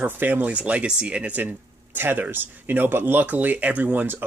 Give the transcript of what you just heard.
Her family's legacy, and it's in tethers, you know, but luckily everyone's